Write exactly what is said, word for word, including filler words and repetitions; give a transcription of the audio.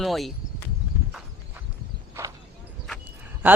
હોય.